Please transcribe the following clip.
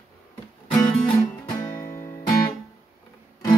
(no speech)